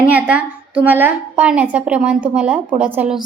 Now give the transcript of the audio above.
आणि आता तुम्हाला पाण्याचं प्रमाण तुम्हाला पुढं चालून.